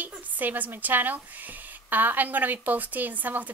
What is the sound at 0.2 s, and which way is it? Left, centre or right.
A woman's voice, right.